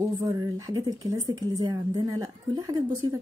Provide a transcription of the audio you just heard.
Over الحاجات الكلاسيك اللي زي عندنا، لا كلها حاجات بسيطة.